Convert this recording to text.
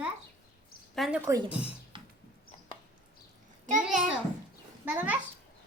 Ben de koyayım. Yusuf. Bana ver.